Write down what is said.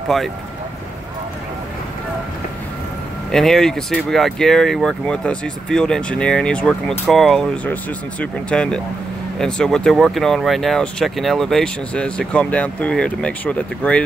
Pipe. And here you can see we got Gary working with us. He's the field engineer, and he's working with Carl, who's our assistant superintendent. And so what they're working on right now is checking elevations as they come down through here to make sure that the grade